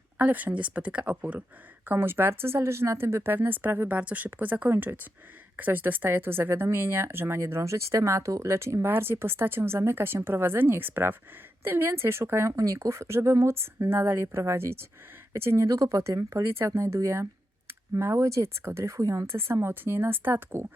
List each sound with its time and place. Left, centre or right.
0.2 s speech: right
1.9 s speech: right
12.5 s speech: right
15.6 s speech: right